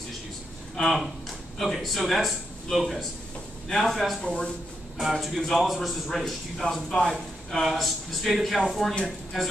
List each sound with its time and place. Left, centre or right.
1.6 s a man's voice: centre
4.2 s speech: centre
4.9 s a man's voice: centre